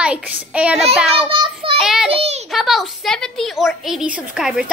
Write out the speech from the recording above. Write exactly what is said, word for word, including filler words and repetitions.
Likes and about and how about seventy or eighty subscribers?